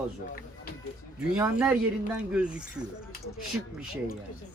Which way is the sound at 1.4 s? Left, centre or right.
Centre.